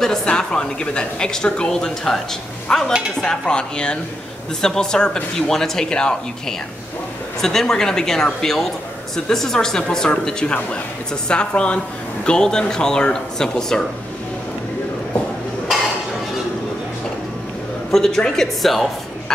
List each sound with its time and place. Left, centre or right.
0.0 s speech: centre
7.4 s speech: centre
17.9 s speech: centre